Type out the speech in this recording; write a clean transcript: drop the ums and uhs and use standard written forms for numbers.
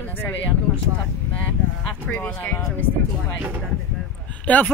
Så har vi gjerne kanskje tapt med ett mål eller mista 2 poeng. Ja, for.